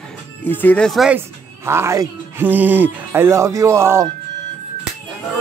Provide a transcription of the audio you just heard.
You see this face? Hi. I love you all.